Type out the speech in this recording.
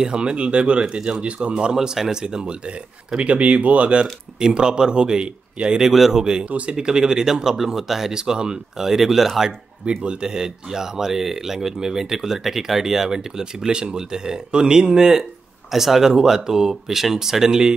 हमें रेगुलर रहती है जब जिसको हम normal sinus rhythm बोलते हैं। कभी कभी वो अगर इम्प्रॉपर हो गई या इरेगुलर हो गई तो उसे भी कभी कभी रिदम प्रॉब्लम होता है, जिसको हम irregular heart beat बोलते हैं या हमारे लैंग्वेज में ventricular tachycardia, ventricular fibrillation बोलते हैं। तो नींद में ऐसा अगर हुआ तो पेशेंट सडनली